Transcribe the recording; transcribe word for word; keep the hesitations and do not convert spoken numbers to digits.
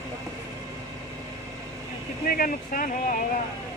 कितने का नुकसान हुआ होगा?